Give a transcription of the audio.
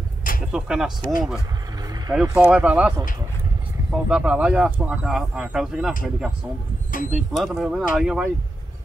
A pessoa ficar na sombra. Aí o sol vai pra lá, só, o sol dá pra lá e a casa fica na frente, que é a sombra. Só não tem planta, mas pelo menos a arinha vai.